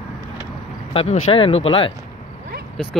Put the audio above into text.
Pais peb mus saib nus puas laib. Let's go.